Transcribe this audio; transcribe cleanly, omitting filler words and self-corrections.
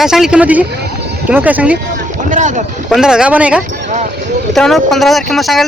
काय सांगली किंमत तिची? किंमत काय सांगली? 15,000. 15 गाभण आहे का? मित्रांनो, 15,000 किंमत सांगायला.